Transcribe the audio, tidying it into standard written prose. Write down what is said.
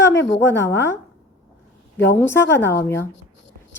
다음에 뭐가 나와? 명사가 나오면.